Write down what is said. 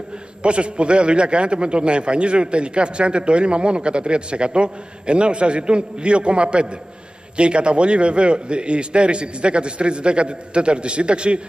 Πόσο σπουδαία δουλειά κάνετε με το να εμφανίζεται ότι τελικά αυξάνεται το έλλειμμα μόνο κατά 3%, ενώ σας ζητούν 2,5%. Και η καταβολή βεβαίως, η στέρηση της 13ης 14ης σύνταξη.